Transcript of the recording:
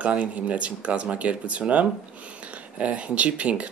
Թվականին հիմնեցինք կազմակերպությունը։ Ինչի Pink։